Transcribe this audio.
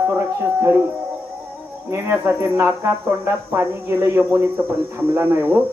सुरक्षित स्थळी नेण्यासाठी नाका तोंडात पाणी गेलं यमुनेचं, पण थांबला नाही हो.